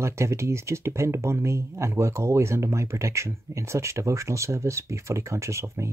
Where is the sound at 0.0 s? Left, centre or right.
Right.